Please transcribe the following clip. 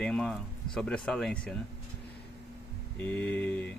Tem uma sobressalência, né? E